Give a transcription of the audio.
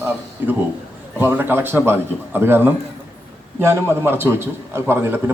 ഇത് പോകും, അപ്പോൾ അവരുടെ കളക്ഷനെ ബാധിക്കും. അത് കാരണം ഞാനും അത് മറച്ചു വെച്ചു, അത് പറഞ്ഞില്ല. പിന്നെ.